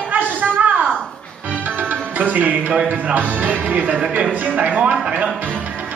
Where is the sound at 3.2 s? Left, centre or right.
Right.